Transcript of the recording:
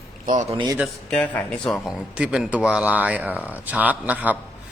ก็ตัวนี้จะแก้ไขในส่วนของที่เป็นตัวลายชาร์จนะครับ